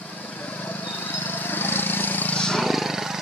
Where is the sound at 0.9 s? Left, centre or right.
Left.